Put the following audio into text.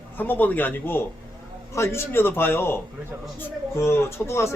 한 번 보는 게 아니고 한 20년을 봐요. 그렇죠. 그 초등학생.